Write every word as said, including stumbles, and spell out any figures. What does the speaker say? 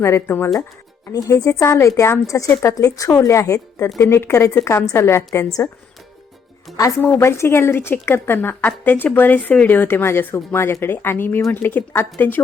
आहेत तुम्हाला. आणि हे जे चालू आहे ते आमच्या शेतातले छोले आहेत, तर ते नीट करायचं काम चालू आहे आत्यांचं. आज मोबाईलची गॅलरी चेक करताना आत्यांचे बरेचसे व्हिडिओ होते माझ्यासोबत माझ्याकडे आणि मी म्हटले की आत्यांची.